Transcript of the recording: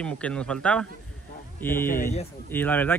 Que nos faltaba. Y la verdad.